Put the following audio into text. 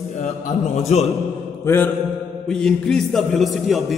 A nozzle where we increase the velocity of the